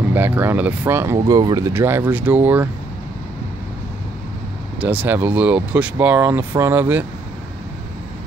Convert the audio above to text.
Come back around to the front and we'll go over to the driver's door. It does have a little push bar on the front of it.